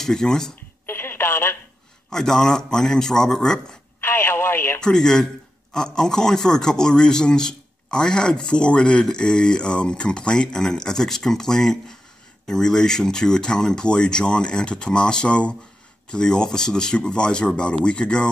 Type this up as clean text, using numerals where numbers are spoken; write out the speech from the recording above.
Speaking with? This is Donna. Hi, Donna. My name's Robert Ripp. Hi, how are you? Pretty good. I'm calling for a couple of reasons. I had forwarded a complaint and an ethics complaint in relation to a town employee, John Antetomaso, to the office of the supervisor about a week ago.